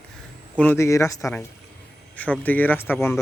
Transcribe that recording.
কোনো দিকে রাস্তা নাই, সব দিকে রাস্তা বন্ধ।